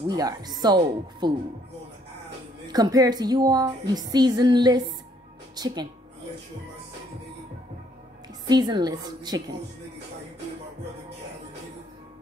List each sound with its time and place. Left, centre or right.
0.1 s speech: centre
2.7 s speech: centre
8.5 s speech: centre